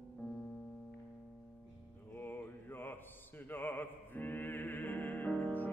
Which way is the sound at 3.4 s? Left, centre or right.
Left.